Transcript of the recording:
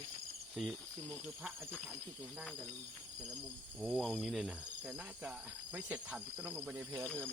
สี่ 4 โมงคือพระอธิษฐานจิตอยู่นั่งแต่ละมุม โอ้เอางี้เลยนะ แต่น่าจะไม่เสร็จทันก็ต้องลงไปในแพเลย.